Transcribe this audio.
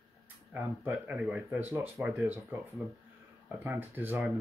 But anyway, there's lots of ideas I've got for them. I plan to design them.